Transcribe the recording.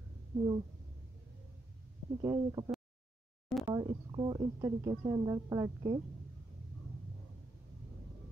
यूँ, ठीक है। ये कपड़ा और इसको इस तरीके से अंदर पलट के।